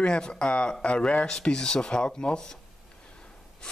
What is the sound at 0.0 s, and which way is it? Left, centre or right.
Speech, centre.